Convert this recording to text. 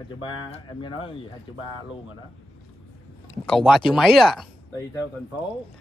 2,3 triệu, em nghe nói gì 2,3 triệu luôn rồi đó. Cầu 3 triệu mấy đó. Tùy theo thành phố.